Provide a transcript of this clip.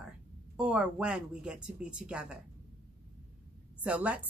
Or when we get to be together. So let's